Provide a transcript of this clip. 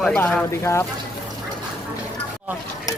บ๊ายบายสวัสดีครับ